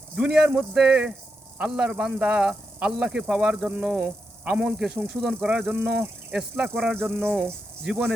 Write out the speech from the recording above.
দুনিয়ার মধ্যে আল্লাহর বান্দা আল্লাহকে পাওয়ার জন্য, আমলকে সংশোধন করার জন্য, ইসলাহ করার জন্য জীবনে।